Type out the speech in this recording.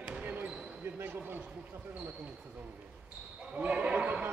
Nie no, jednego bądź dwóch na pewno na koniec sezonu, wiesz.